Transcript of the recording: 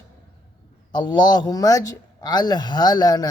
আল্লাহুম্মা জআলহা লানা।